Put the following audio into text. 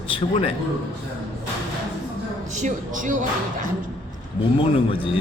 최고네. 쥐어가지고 안 못 먹는 거지.